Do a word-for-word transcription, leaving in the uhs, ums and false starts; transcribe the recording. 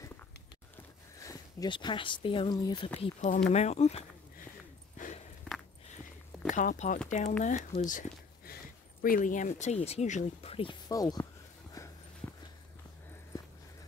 Just past the only other people on the mountain. The car park down there was really empty. It's usually pretty full.